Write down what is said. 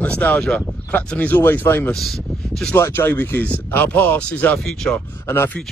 Nostalgia. Clacton is always famous, just like Jaywick is. Our past is our future, and our future.